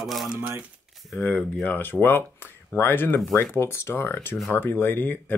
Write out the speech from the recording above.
Well on the mic. Oh gosh. Well, Raijin the Breakbolt Star, Toon Harpie Lady,